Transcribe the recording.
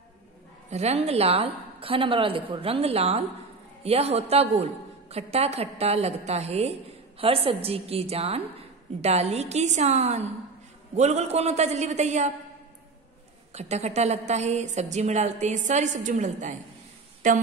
रंग लाल, ख नंबर वाला देखो, रंग लाल यह होता गोल, खट्टा खट्टा लगता है, हर सब्जी की जान डाली की शान। गोल गोल कौन होता है जल्दी बताइए आप। खट्टा खट्टा लगता है, सब्जी में डालते हैं, सारी सब्जी में डलता है।